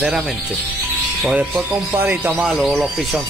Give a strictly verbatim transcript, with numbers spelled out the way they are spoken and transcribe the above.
Sinceramente. Pues después con un parito malo, los pichoncitos.